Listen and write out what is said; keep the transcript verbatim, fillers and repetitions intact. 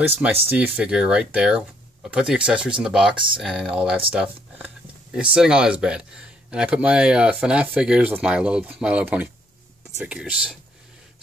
Placed my Steve figure right there. I put the accessories in the box and all that stuff. He's sitting on his bed. And I put my uh, FNAF figures with my little My Little Pony figures.